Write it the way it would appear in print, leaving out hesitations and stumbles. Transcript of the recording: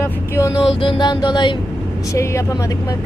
Trafik yoğun olduğundan dolayı şey yapamadık.